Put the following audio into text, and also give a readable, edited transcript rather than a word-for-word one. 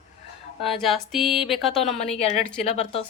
ಜಾಸ್ತಿ ಬೇಕಾತವ ನಮ್ಮ ಮನೆಗೆ, ಎರಡೆರಡು ಚೀಲ ಬರ್ತಾವೆ.